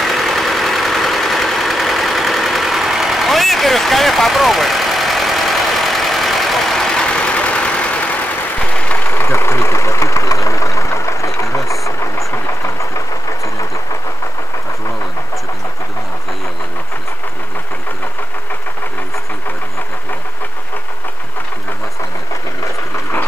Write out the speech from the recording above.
Ну, Игорю скажи, попробуй. Итак, третья попытка, заводим третий раз, глушили, потому что цилиндр отвала что-то не подымал, заело его. Сейчас пробуем третий раз завести и поднять отвал. Это то ли масла нет, то ли распределитель.